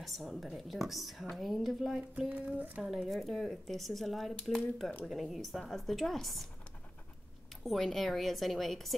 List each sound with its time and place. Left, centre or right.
0.0 s speech: centre
2.1 s speech: centre
2.8 s speech: centre
7.6 s speech: centre